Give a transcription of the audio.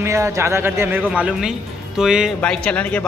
या ज़्यादा कर दिया मेरे को मालूम नहीं। तो ये बाइक चलाने के बाद।